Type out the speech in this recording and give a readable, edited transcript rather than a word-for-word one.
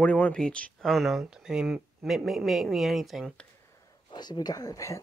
What do you want, Peach? I don't know. Make me anything. Let's see what we got in the pants.